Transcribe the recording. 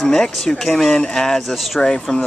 Mix, who came in as a stray from the